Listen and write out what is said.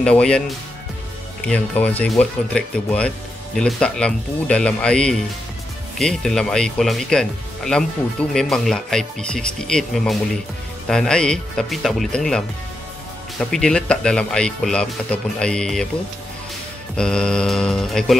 Pendawaian yang kawan saya buat, kontraktor buat, dia letak lampu dalam air. Okey, dalam air kolam ikan. Lampu tu memanglah IP68, memang boleh tahan air, tapi tak boleh tenggelam. Tapi dia letak dalam air kolam ataupun air apa, air kolam.